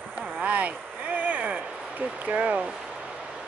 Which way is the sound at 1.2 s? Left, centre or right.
Right.